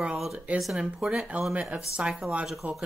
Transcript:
World is an important element of psychological